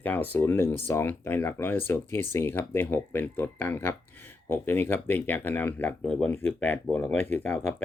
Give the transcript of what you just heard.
9012ในหลักร้อยสูตรที่ 4 ครับได้ 6 เป็นตัวตั้งครับ 6 ตัวนี้ครับได้จากคะแนนหลักหน่วยบนคือ 8 บวกหลักร้อยคือ 9 ครับ